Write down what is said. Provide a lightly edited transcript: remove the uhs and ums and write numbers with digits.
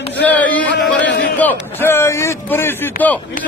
شهيد président، شهيد président.